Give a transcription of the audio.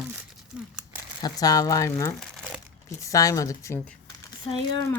Hata var mı? Hiç saymadık çünkü. Sayıyorum.